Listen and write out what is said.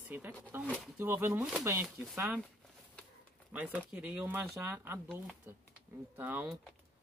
Até que estão desenvolvendo muito bem aqui, sabe? Mas eu queria uma já adulta. Então,